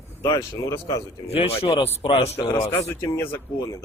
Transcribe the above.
Дальше, ну рассказывайте мне. Давайте. Я Еще раз спрашиваю вас. Рассказывайте мне законы.